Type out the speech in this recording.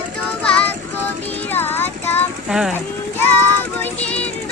ভাগ্য বিধাতা। হ্যাঁ। পাঞ্জাব।